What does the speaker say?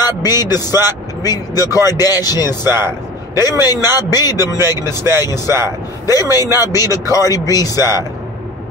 Be the Kardashian size. They may not be the Megan Thee Stallion size. They may not be the Cardi B size.